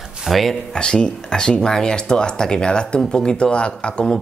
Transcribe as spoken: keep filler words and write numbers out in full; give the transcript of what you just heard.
A ver, así, así, madre mía, esto hasta que me adapte un poquito a, a cómo